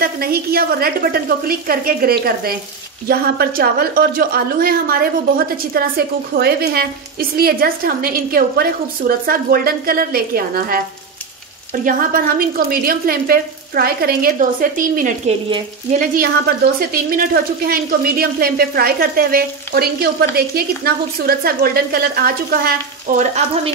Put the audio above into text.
तक नहीं किया वो रेड बटन को क्लिक करके ग्रे कर दें। यहाँ पर चावल और जो आलू हैं हमारे वो बहुत अच्छी तरह से कुक हुए हुए हैं, इसलिए जस्ट हमने इनके ऊपर एक खूबसूरत सा गोल्डन कलर लेके आना है। और यहाँ पर हम इनको मीडियम फ्लेम पे फ्राई करेंगे 2 से 3 मिनट के लिए। ये ले जी, यहाँ पर 2 से 3 मिनट हो चुके हैं इनको मीडियम फ्लेम पे फ्राई करते हुए और इनके ऊपर देखिए कितना खूबसूरत सा गोल्डन कलर आ चुका है। और अब हम